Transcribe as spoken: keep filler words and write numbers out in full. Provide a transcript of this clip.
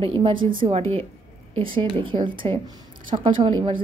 Emergency ওয়ার্ডে এসে দেখে হচ্ছে সকাল সকাল ইমার্জেন্সি।